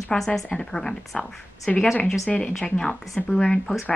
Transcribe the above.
Process and the program itself. So if you guys are interested in checking out the Simplilearn postgrad